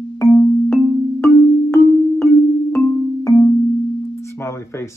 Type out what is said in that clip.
Smiley face.